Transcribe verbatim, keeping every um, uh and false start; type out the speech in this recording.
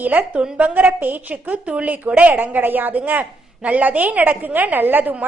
துன்பங்கிற பேச்சுக்கு துளி கூட இடம் கிடையாதுங்க. நல்லதே நடக்குங்க, நல்லதுமா.